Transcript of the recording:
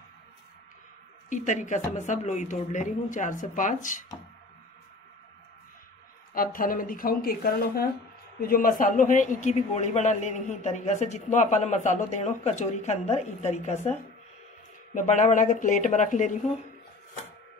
इस तरीका से मैं सब लोई तोड़ ले रही हूँ, 4 से 5। अब थाने मैं दिखाऊं के करनो है। ये जो मसालो है इनकी भी गोली बना लेनी है तरीका से, जितना अपन मसालो देनो कचौरी के अंदर इस तरीका से मैं बना बना के प्लेट में रख ले रही हूँ।